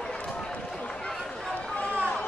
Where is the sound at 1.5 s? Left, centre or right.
Left.